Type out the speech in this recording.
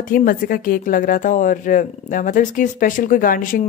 ही मज़े का केक लग रहा था और मतलब इसकी स्पेशल कोई गार्निशिंग।